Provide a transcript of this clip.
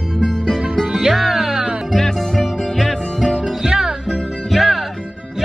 Yeah! Yes! Yes! Yeah! Yeah!